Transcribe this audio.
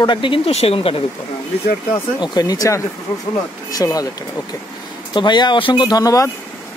প্রোডাক্টই কিন্তু সেগুন কাঠের উপর। নিচে একটা আছে। ওকে, নিচে 16,000 টাকা। ওকে, তো ভাইয়া অসংখ্য ধন্যবাদ।